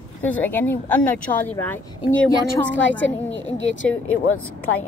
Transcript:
Because again, oh no, Charlie Ray. In year one it was Clayton, in year two it was Clayton.